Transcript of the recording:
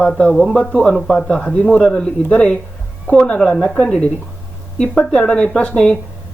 9:13ರಲ್ಲಿ ಇದ್ದರೆ ಕೋನಗಳನ್ನು ಕಂಡುಹಿಡಿರಿ. 22ನೇ ಪ್ರಶ್ನೆ.